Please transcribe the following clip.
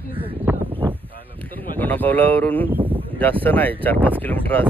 डोनापावलावरून जास्त नाही, 4-5 किलोमीटर.